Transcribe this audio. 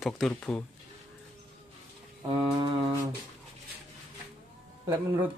Box turbo. Lek menurut.